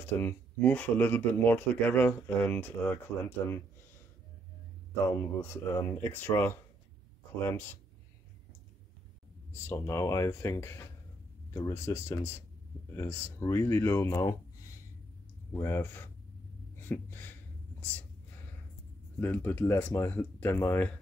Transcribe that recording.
Then move a little bit more together and clamp them down with extra clamps. So now I think the resistance is really low now. We have it's a little bit less than my